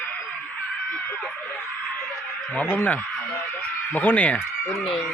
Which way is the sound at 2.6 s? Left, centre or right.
Left.